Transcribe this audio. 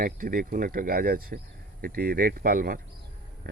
একটি দেখুন একটা গাছ আছে, এটি রেড পালমার।